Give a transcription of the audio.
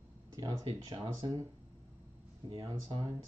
Diontae Johnson, Neon Signs.